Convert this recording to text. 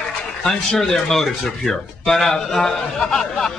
I'm sure their motives are pure. But.